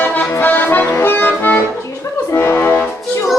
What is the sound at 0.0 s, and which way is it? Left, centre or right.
Accordion, left.